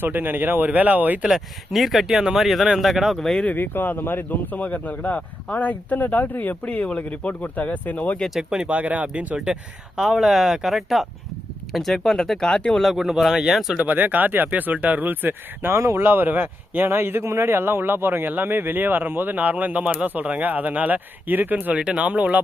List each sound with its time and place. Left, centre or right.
0.0 s speech: right
1.3 s speech: centre
3.2 s speech: centre
3.6 s speech: left
6.6 s speech: left
8.3 s speech: centre
8.5 s speech: right
10.0 s speech: centre; by 12.7 s left
12.9 s speech: centre
13.7 s speech: right
16.9 s speech: right
21.7 s speech: right
22.0 s speech: right